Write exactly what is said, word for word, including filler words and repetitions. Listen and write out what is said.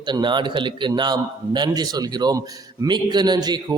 நாடுகளுக்கு நாம் நன்றி சொல்கிறோம். மிக்க நன்றி.